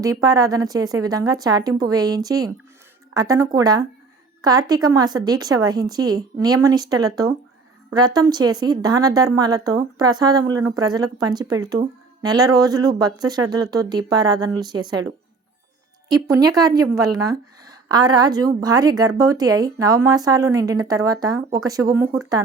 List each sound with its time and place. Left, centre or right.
0.0 s a woman's voice: centre